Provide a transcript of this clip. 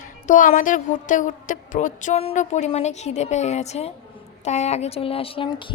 তো আমাদের ঘুরতে ঘুরতে প্রচণ্ড পরিমাণে খিদে পেয়ে গেছে, তাই আগে চলে আসলাম।